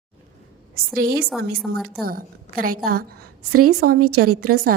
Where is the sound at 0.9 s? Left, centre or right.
Right.